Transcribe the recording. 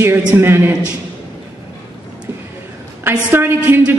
To manage. I started kindergarten.